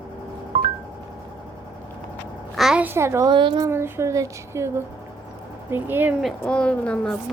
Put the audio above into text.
Arkadaşlar, o uygulama şurada çıkıyor bu. Bir o uygulama.